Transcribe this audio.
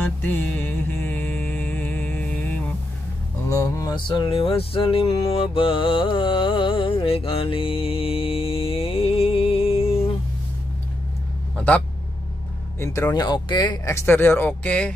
Allahumma salli wa sallim wa barik alaihi. Mantap. Interiornya oke, eksterior oke.